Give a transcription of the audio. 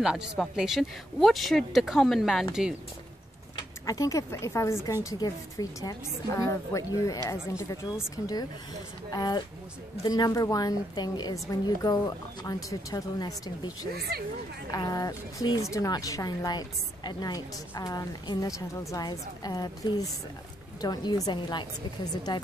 Largest population. What should the common man do? I think if I was going to give three tips of what you as individuals can do, the number one thing is when you go onto turtle nesting beaches, please do not shine lights at night in the turtle's eyes. Please don't use any lights because it